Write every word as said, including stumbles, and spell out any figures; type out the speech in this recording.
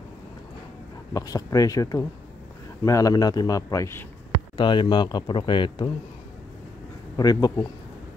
Baksak presyo to. May alamin natin yung mga price. Tayo mga kaprok, ito. Reebok oh.